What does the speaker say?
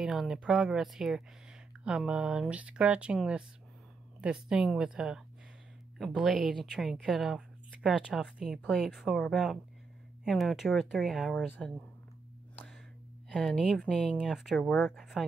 On the progress here, I'm just scratching this thing with a blade, trying to scratch off the plate for about, I don't know, 2 or 3 hours. And an evening after work, I finally